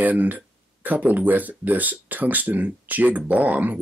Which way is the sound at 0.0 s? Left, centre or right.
Right.